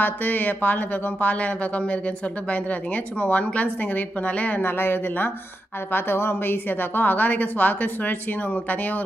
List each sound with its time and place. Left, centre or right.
0.0 s speech: left